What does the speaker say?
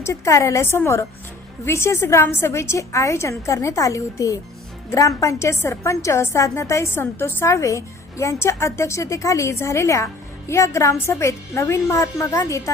पंचायत कार्यालयासमोर विशेष ग्रामसभेचे आयोजन करण्यात आले होते. ग्रामपंचायत सरपंच साधनाताई संतोष साळवे यांच्या अध्यक्षतेखाली झालेल्या या ग्रामसभेत नवीन महात्मा गांधी.